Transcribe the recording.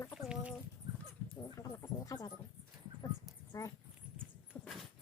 막 뺐더니 반까지 막 뺐더니 잘 줘야지.